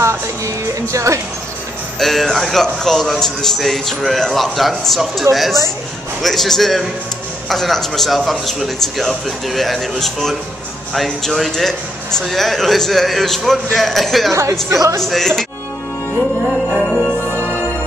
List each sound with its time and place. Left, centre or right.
0.9 s speech: right
2.0 s a man's voice: centre
14.3 s speech: right
15.0 s speech: centre
16.7 s music: centre
17.3 s music: right